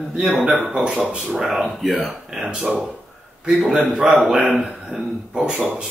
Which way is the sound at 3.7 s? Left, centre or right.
Centre.